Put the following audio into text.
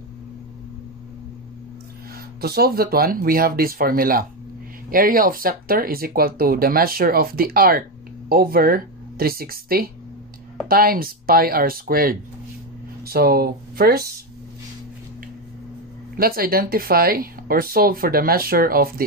To solve that one, we have this formula. Area of sector is equal to the measure of the arc over 360 times pi r squared. So first, let's identify or solve for the measure of the